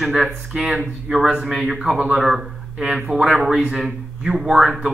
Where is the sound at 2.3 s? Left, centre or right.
Centre.